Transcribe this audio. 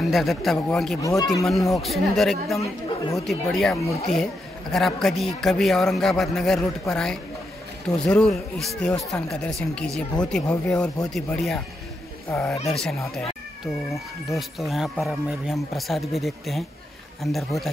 अंदर दत्ता भगवान की बहुत ही मनमोहक सुंदर एकदम बहुत ही बढ़िया मूर्ति है। अगर आप कभी कभी औरंगाबाद नगर रोड पर आए तो ज़रूर इस देवस्थान का दर्शन कीजिए। बहुत ही भव्य और बहुत ही बढ़िया दर्शन होता है। तो दोस्तों, यहाँ पर हम प्रसाद भी देखते हैं अंदर बहुत।